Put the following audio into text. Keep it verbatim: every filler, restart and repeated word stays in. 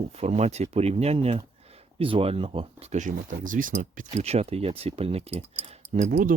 У форматі порівняння візуального, скажімо так. Звісно, підключати я ці пальники не буду.